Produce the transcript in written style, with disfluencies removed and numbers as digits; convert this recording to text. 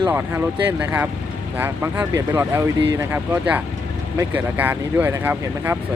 หลอดฮาโลเจนนะครับนะบางท่านเปลี่ยนเป็นหลอด LED นะครับก็จะไม่เกิดอาการนี้ด้วยนะครับ เห็นไหมครับสวย